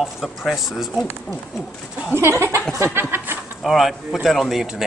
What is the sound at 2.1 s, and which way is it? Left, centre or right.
Speech, right.